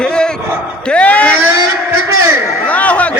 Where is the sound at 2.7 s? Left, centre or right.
Centre.